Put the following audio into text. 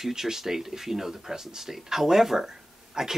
Future state if you know the present state. However, I